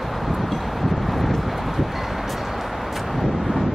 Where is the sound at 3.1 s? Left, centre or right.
Centre.